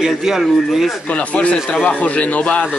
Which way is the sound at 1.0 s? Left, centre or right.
Left.